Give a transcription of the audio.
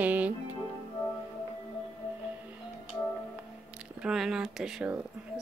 Trying not to show.